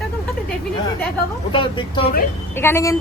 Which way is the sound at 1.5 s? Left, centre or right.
Centre.